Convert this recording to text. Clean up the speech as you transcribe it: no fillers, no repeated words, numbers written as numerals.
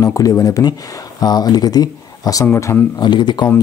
नखुल्यो भने पनि अलिकति सङ्गठन अलिकति कम।